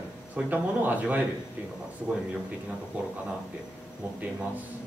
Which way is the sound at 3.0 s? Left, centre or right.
Centre.